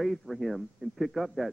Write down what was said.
For him and pick up that.